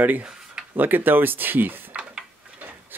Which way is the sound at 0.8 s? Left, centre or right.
Right.